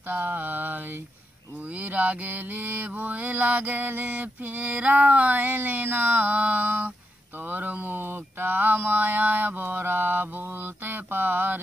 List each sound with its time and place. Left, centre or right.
0.1 s mantra: right